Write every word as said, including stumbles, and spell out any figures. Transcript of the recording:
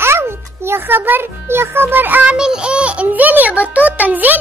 قوي. يا خبر يا خبر، اعمل إيه؟ انزلي يا بطوطة انزلي.